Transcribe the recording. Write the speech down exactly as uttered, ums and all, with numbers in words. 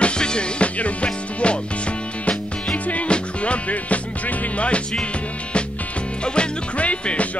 Sitting in a restaurant, eating crumpets and drinking my tea. When the crayfish